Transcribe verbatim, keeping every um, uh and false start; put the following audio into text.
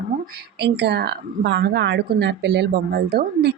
ఇంకా బాగా ఆడుకున్నారు పిల్లలు బొమ్మలతో.